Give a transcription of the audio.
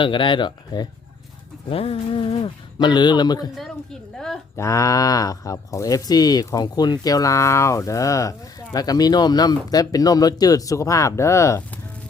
ก็ได้ดอกเฮ้ย นะ มันลืมแล้วมัน ขอบคุณเด้อลุงถิ่นเด้อ จ้าครับของ FC ของคุณเกลลาวเด้อแล้วก็มีนมน้ำแต่เป็นนมรสจืดสุขภาพเด้อ